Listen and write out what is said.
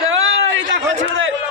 এই দেখো, ছেড়ে দে।